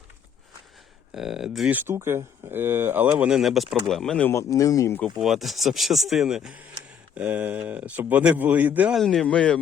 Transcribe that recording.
Дві штуки, але вони не без проблем. Ми не вміємо купувати запчастини, щоб вони були ідеальні. Ми